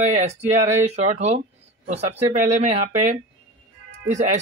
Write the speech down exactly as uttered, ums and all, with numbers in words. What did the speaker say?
S T R है, short हो। तो सबसे पहले मैं यहाँ पे इस।